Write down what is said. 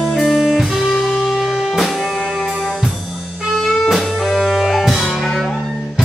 (no speech)